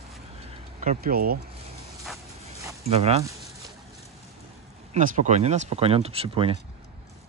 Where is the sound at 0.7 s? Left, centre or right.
Right.